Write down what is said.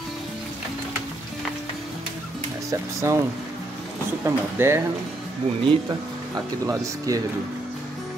Recepção super moderna, bonita. Aqui do lado esquerdo.